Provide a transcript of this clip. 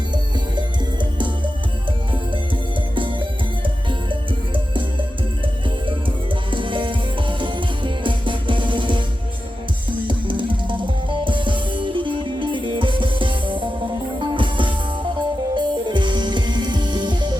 (no speech)